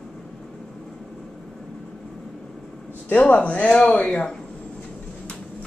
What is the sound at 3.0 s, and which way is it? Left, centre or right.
Speech, left.